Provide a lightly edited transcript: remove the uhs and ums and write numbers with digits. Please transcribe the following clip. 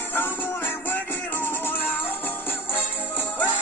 Come on and work it on out.